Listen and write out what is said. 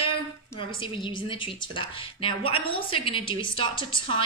We're obviously using the treats for that. Now, what I'm also going to do is start to tie